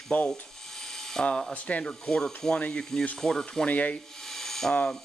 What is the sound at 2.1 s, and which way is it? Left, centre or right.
Speech, centre.